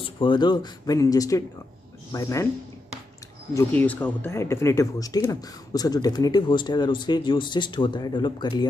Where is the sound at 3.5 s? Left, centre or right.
Centre.